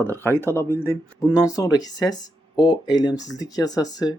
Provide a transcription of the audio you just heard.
Kadar kayıt alabildim. Bundan sonraki ses o eylemsizlik yasası.